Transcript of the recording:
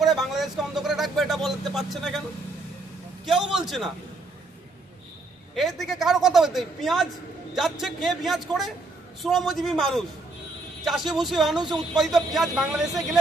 করে বাংলাদেশকে অন্ধকারে রাখবে, এটা বলতে পারছে না কেন? কেউ বলছে না। এর দিকে কারো কথা বলতে, পেঁয়াজ যাচ্ছে কে পেঁয়াজ করে? শ্রমজীবী মানুষ, চাষি ভুষি মানুষ উৎপাদিত পেঁয়াজ বাংলাদেশে গেলে।